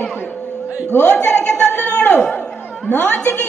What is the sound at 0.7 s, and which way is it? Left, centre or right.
Speech, right.